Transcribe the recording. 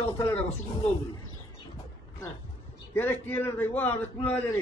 Altar arabası kum dolduruyor. Heh. Gerekli yerlerde vardık buna.